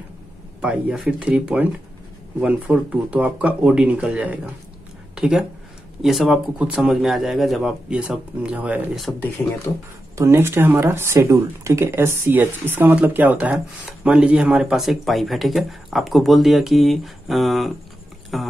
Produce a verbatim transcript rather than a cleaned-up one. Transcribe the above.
पाई या फिर three point one four two, तो आपका ओडी निकल जाएगा, ठीक है। ये सब आपको खुद समझ में आ जाएगा जब आप ये सब जो है ये सब देखेंगे तो। तो नेक्स्ट है हमारा शेड्यूल, ठीक है, S C H. इसका मतलब क्या होता है, मान लीजिए हमारे पास एक पाइप है, ठीक है, आपको बोल दिया कि आ, आ,